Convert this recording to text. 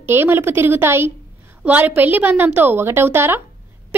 ఏ మలుపు తిరుగుతాయి? వారు పెళ్లి బంధంతో ఒకటవుతారా?